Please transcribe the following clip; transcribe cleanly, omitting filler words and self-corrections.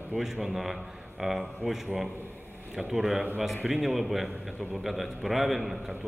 Почва на почву, которая восприняла бы эту благодать правильно,